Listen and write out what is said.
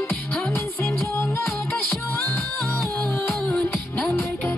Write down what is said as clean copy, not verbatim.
Ha mynsiem jong nga ka shon. Namar ka